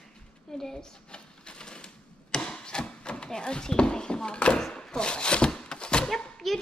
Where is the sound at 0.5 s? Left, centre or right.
Left.